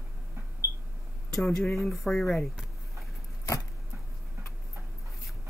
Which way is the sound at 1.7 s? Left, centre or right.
Centre.